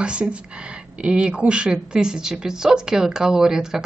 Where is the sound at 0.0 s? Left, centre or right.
Centre.